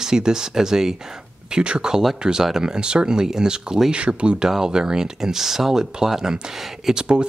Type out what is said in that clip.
See this as a future collector's item, and certainly in this Glacier Blue dial variant in solid platinum, it's both